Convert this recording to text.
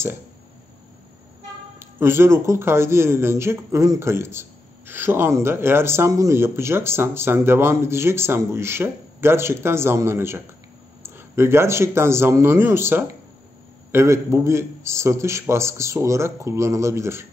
Özel okul kaydı yenilenecek ön kayıt. Şu anda eğer sen bunu yapacaksan, sen devam edeceksen bu işe, gerçekten zamlanacak. Ve gerçekten zamlanıyorsa evet, bu bir satış baskısı olarak kullanılabilir.